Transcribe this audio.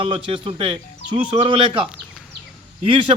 చేస్తుంటే చూసి ఓర్వలేక ఈర్ష్య.